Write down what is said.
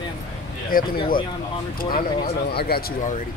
Anthony what? On recording. I know. I got you already.